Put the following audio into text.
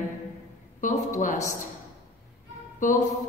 Both blessed, both.